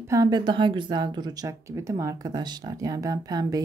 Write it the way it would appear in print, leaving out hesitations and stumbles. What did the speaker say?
Pembe daha güzel duracak gibi değil mi arkadaşlar? Yani ben pembeyi